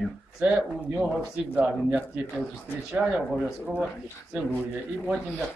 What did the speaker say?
Це у нього завжди. Він як тільки зустрічає, обов'язково цілує. І потім, як